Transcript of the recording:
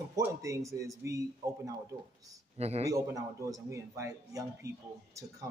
Important things is we open our doors. We open our doors and we invite young people to come.